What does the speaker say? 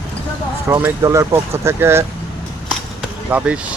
শ্রমিক দলের পক্ষ থেকে রাবিশ।